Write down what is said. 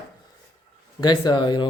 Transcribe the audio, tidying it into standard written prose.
Guys,